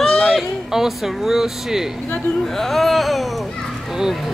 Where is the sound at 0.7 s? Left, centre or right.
Centre.